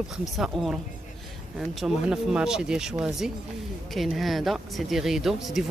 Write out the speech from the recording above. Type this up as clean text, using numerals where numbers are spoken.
ب5 اورو. هانتوما هنا في marché ديال شوازي كاين هذا، c'est des rideaux، c'est des.